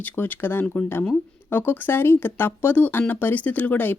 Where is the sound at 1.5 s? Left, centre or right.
Left.